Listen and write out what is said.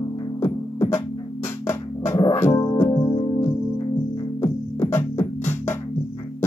(no speech)